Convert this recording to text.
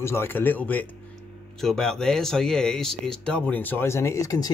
Was like a little bit to about there. So yeah, it's doubled in size, and it is continuing.